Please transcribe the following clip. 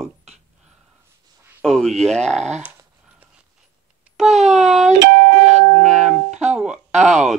Oh yeah. Bye, Batman Power out.